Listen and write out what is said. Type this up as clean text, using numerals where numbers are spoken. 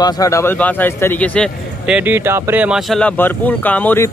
पासा, डबल पासा, इस तरीके से टेडी टापरे माशाल्लाह भरपूर कामोरी।